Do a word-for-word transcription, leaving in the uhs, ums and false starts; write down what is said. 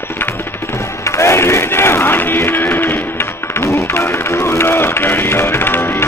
એ રીતે હાંડીને ઉપર ચૂલો ચડ્યો.